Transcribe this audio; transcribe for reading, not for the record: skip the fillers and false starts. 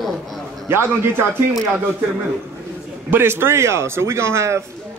Y'all gonna get y'all team when y'all go to the middle. But it's three of y'all, so we gonna have.